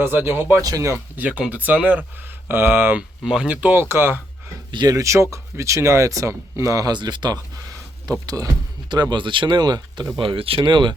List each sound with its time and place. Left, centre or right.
0.0 s speech: right
0.6 s speech: right
1.1 s speech: centre
3.2 s speech: centre; by 4.2 s right
4.9 s speech: right
6.9 s speech: right
8.9 s speech: right
10.2 s speech: right